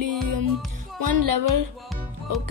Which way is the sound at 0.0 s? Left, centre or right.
Right.